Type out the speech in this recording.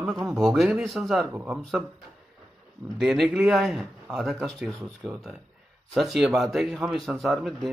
हम भोगेंगे नहीं संसार को, हम सब देने के लिए आए हैं। आधा कष्ट ये सोच के होता है। सच ये बात है कि हम इस संसार में।